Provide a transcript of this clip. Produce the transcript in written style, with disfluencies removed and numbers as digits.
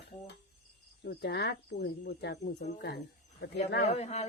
รู้จัก ปู่นี่รู้จักมื้อสงกรานต์ ประเทศลาว